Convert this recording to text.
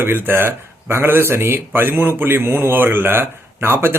வீழ்த்த பங்களாதேஷ் அணி 13.3 ஓவர்களில் 44.